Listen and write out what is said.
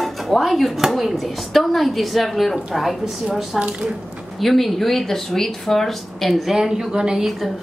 Why are you doing this? Don't I deserve a little privacy or something? You mean you eat the sweet first and then you're gonna eat the